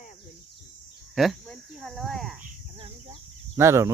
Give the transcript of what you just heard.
હે? ના.